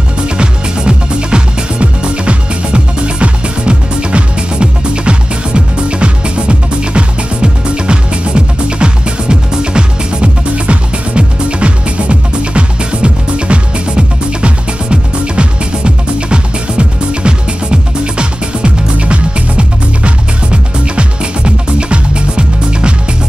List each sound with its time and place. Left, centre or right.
0.4 s music: right
10.5 s music: right